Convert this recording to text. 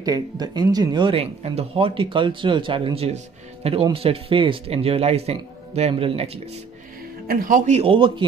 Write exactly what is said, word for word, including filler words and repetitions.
The engineering and the horticultural challenges that Olmsted faced in realizing the Emerald Necklace, and how he overcame.